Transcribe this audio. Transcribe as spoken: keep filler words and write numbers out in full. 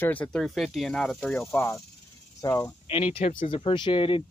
Sure it's a three fifty and not a three oh five. So any tips is appreciated.